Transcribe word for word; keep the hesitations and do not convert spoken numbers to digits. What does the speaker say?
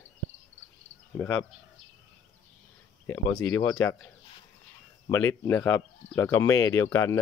เห็นไหมครับ เนี่ยบอนสีที่เพาะจาก เมล็ดนะครับ แล้วก็แม่เดียวกันนะ